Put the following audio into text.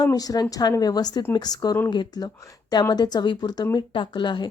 मिश्रण छान व्यवस्थित मिक्स करून घेतलं. त्यामध्ये चवीपुरतं मीठ टाकलं आहे.